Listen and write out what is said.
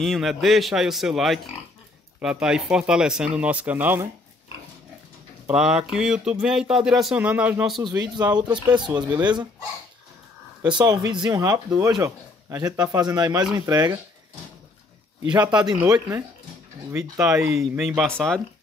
Né? Deixa aí o seu like para tá aí fortalecendo o nosso canal, né? Para que o YouTube venha aí tá direcionando os nossos vídeos a outras pessoas, beleza? Pessoal, um videozinho rápido hoje, ó. A gente tá fazendo aí mais uma entrega. E já tá de noite, né? O vídeo tá aí meio embaçado.